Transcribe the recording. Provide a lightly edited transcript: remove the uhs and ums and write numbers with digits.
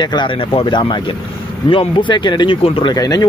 Déclaré ne pont bi daa màgget. Ñoom bu fekkee ne dañuy contrôler kay nañu.